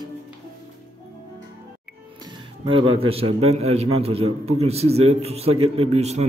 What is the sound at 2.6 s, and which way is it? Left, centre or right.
A man's voice, right.